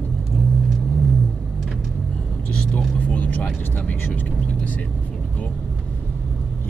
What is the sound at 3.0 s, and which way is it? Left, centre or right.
Vehicle, left.